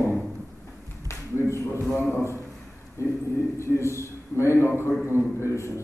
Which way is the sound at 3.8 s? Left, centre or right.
Left.